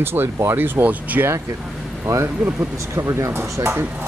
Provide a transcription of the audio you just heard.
Insulated body as well as jacket. All right, I'm going to put this cover down for a second.